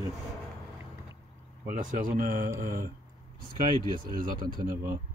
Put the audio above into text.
Weil das ja so eine Sky DSL Sat-Antenne war.